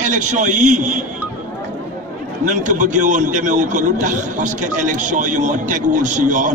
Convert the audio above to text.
Élection yii nan ko bëggee woon demewu ko. Lu tax? Parce que élection yi moo teguwul si yoon.